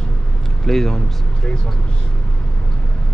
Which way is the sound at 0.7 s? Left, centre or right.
Centre.